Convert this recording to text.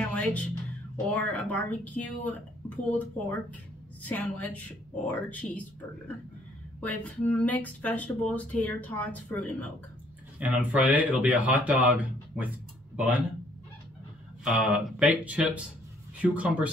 Sandwich or a barbecue pulled pork sandwich or cheeseburger with mixed vegetables, tater tots, fruit, and milk. And on Friday, it'll be a hot dog with bun, baked chips, cucumber.